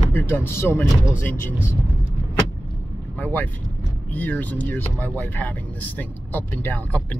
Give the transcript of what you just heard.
We've done so many of those engines. My wife, years and years of my wife having this thing up and down, up and